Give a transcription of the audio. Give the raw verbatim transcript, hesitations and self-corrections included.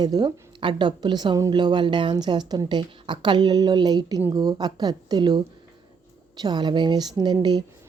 ఆ డప్పుల సౌండ్లో వాళ్ళు డ్యాన్స్ వేస్తుంటే, ఆ కళ్ళల్లో లైటింగు, ఆ కత్తులు, చాలా భయం వేస్తుందండి.